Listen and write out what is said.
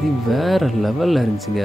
வேறு லெவலில் இருந்துச்சுங்க.